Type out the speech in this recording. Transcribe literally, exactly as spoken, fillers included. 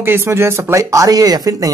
कि इसमें जो है सप्लाई आ रही है या फिर नहीं।